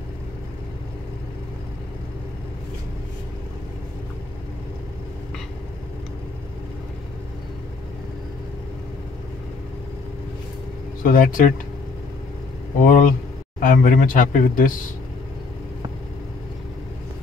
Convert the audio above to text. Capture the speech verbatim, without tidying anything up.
So that's it. Overall, I am very much happy with this.